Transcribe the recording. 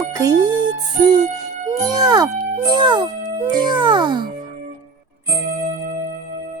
Киці, няв, няв, няв.